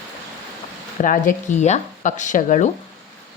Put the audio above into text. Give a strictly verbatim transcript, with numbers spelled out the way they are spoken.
ರಾಜಕೀಯ ಪಕ್ಷಗಳು.